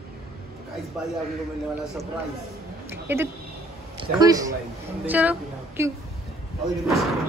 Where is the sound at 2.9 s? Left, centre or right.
Centre.